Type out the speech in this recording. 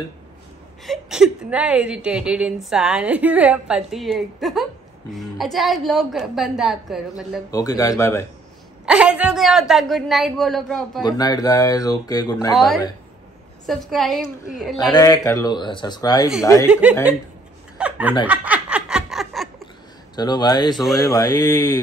कितना इरिटेटेड इंसान है मेरा पति एक तो। अच्छा आज व्लॉग बंद आप करो, मतलब। Okay guys, bye bye. ऐसा क्या होता है, गुड नाइट बोलो proper. Good night guys, okay good night, bye bye. Subscribe. अरे कर लो subscribe, like, comment, good night. चलो भाई सोए भाई।